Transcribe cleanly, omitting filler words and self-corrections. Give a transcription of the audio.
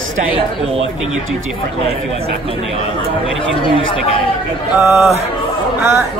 Mistake or thing you'd do differently if you went back on the island? Where did you lose the game?